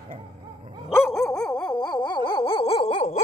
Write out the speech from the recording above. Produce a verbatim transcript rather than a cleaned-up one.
(no speech)